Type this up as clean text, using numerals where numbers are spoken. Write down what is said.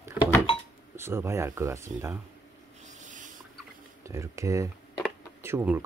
한번 써봐야 할 것 같습니다. 자, 이렇게 튜브.